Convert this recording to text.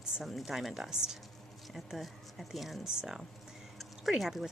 Some diamond dust at the end. So I was pretty happy with